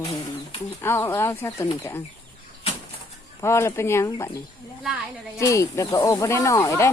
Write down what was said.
เห็นเอาซะตัวนี้ก็เอา พอแล้วเป็นหยังบัดนี้ หลายเลย จีกแล้วก็โอ้บ่ได้น้อยได้